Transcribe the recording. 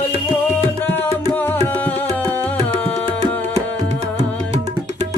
মন আমার।